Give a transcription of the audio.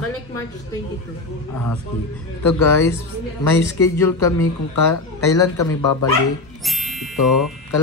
Balik March 22. Ah, sige. Ito guys, may schedule kami kung kailan kami babalik. Ito,